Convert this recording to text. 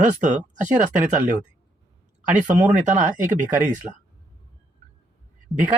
गृहस्थ असे रस्त्याने चालले होते आणि समोरून येताना एक भिकारी दिसला. भिकारी.